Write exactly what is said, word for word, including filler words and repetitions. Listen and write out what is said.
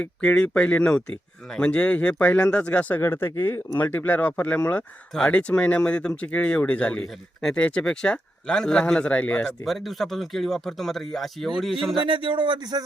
केळी पहिली नव्हती. नाही. म्हणजे हे पहिल्यांदाच असं घडतं की मल्टीप्लायर वापरल्यामुळं अडीच महिन्यामध्ये तुमची केळी एवढी झाली, झाली. नाही तर याच्यापेक्षा लहानच लहानच राहिली असती. आता बरेच दिवसापासून केळी वापरतो, मात्र ही अशी एवढी समजा तीन महिन्यात एवढं दिसायचं.